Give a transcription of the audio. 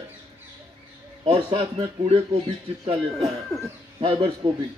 और साथ में कूड़े को भी चिपका लेता है, फाइबर्स को भी।